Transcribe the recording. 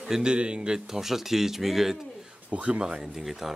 Энэ дээр ингээд туршилт хийж мэгээд бүх юм байгаа энд ингээд.